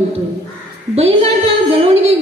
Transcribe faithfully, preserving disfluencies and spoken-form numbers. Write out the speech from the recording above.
ಬಯಲಾಟ ಬೆಳವಣಿಗೆ.